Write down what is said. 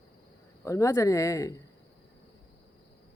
얼마 전에.